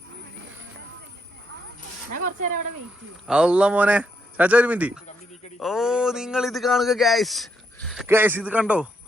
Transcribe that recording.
ഞാൻ കുറച്ചു നേരം അവിടെ വെയിറ്റ് ചെയ്യും. അല്ല മോനെ, ചാച്ചാ ഒരു മിനിറ്റ്. ഓ, നിങ്ങൾ ഇത് കാണുക ഗൈസ്. ഗൈസ്, ഇത് കണ്ടോ?